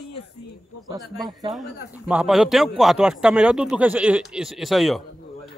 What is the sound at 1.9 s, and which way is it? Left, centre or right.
A man's voice, centre.